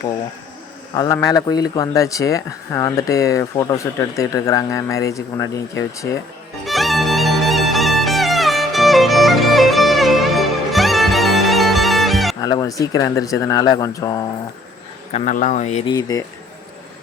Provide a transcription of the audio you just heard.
போவோம். அதெல்லாம் மேலே கோயிலுக்கு வந்தாச்சு. வந்துட்டு ஃபோட்டோ ஷூட் எடுத்துக்கிட்டு இருக்கிறாங்க மேரேஜுக்கு முன்னாடி நிற்க வச்சு. நல்லா கொஞ்சம் சீக்கிரம் எழுந்திரிச்சதுனால கொஞ்சம் கண்ணெல்லாம் எரியுது.